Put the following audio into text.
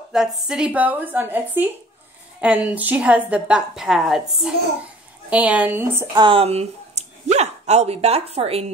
That's City Bows on Etsy, and she has the Batpads. And yeah, I'll be back for a